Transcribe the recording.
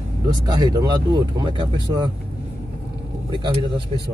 Duas carretas um lado do outro. Como é que a pessoa complica a vida das pessoas?